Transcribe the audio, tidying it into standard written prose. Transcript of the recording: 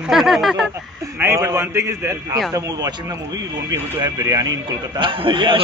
No, but one thing is that after watching the movie, you won't be able to have biryani in Kolkata.